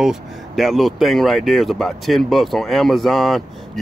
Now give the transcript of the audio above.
That little thing right there is about 10 bucks on Amazon.